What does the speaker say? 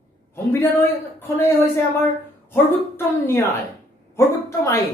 সংবিধানখনেই হৈছে আমাৰ সৰ্বোত্তম ন্যায়, সৰ্বোত্তম আইন।